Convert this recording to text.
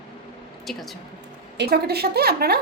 ঠিক আছে। এই লকেটের সাথে আপনারা।